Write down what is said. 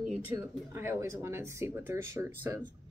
YouTube. I always want to see what their shirt says.